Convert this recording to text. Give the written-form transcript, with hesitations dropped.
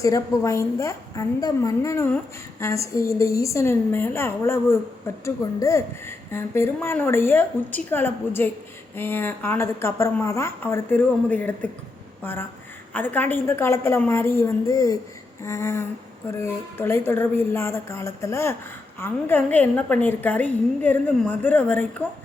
சிறப்பு வாய்ந்த அந்த மன்னனும் இந்த ஈசனின் மேலே அவ்வளவு பற்று கொண்டு பெருமானுடைய உச்சிக்கால பூஜை ஆனதுக்கு அப்புறமா தான் அவர் திருவமுது எடுத்துப்பாராம். அதுக்காண்டி இந்த காலத்தில் மாதிரி வந்து ஒரு தொலைத்தொடர்பு இல்லாத காலத்தில் அங்கங்கே என்ன பண்ணியிருக்காரு, இங்கேருந்து மதுரை வரைக்கும்.